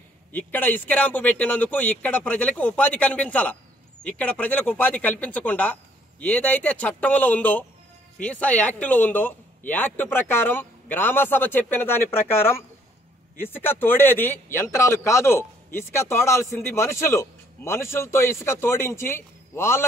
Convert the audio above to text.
ఇక్కడ ఇసుక ర్యాంపు పెట్టినందుకు ఇక్కడ ప్రజలకు ఉపాధి కనిపించాల. ఇక్కడ ప్రజలకు ఉపాధి కల్పించకుండా ఏదైతే చట్టంలో ఉందో, పీసా యాక్టులో ఉందో, యాక్ట్ ప్రకారం గ్రామ సభ చెప్పిన దాని ప్రకారం ఇసుక తోడేది యంత్రాలు కాదు, ఇసుక తోడాల్సింది మనుషులు. మనుషులతో ఇసుక తోడించి వాళ్ళ